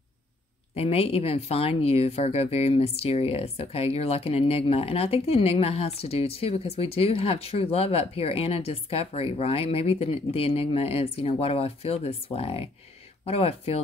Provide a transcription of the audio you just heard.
They may even find you, Virgo, very mysterious, okay? You're like an enigma. And I think the enigma has to do, too, because we do have true love up here and a discovery, right? Maybe the enigma is, you know, why do I feel this way? Why do I feel